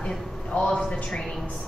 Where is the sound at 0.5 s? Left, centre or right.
Centre.